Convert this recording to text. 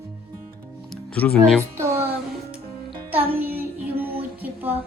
Зрозумів. Просто там йому, типа,